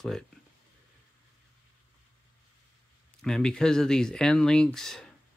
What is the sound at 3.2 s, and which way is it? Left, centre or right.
Speech, centre.